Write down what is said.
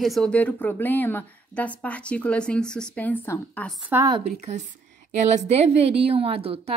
Resolver o problema das partículas em suspensão. As fábricas, elas deveriam adotar.